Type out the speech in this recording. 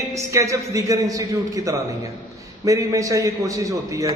SketchUp दीगर institute की तरह नहीं है। मेरी हमेशा ये कोशिश होती है।